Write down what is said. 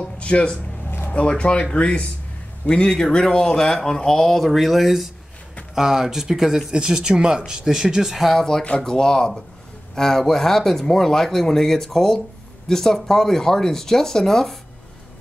Just electronic grease. We need to get rid of all that on all the relays, just because it's just too much. They should just have like a glob. What happens more likely when it gets cold, this stuff probably hardens just enough.